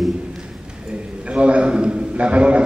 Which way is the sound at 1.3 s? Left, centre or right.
Right.